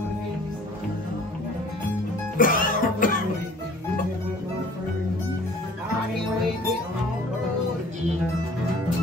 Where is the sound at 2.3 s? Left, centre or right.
Left.